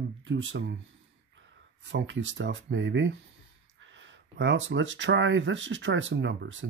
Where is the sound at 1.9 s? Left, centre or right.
Right.